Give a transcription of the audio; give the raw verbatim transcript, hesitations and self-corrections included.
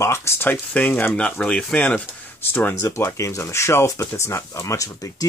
box type thing. I'm not really a fan of storing Ziploc games on the shelf, but that's not much of a big deal.